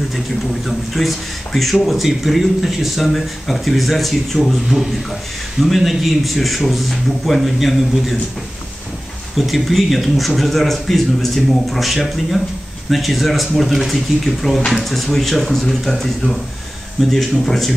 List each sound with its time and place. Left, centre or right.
0.7 s speech: centre
5.6 s speech: centre
9.4 s speech: centre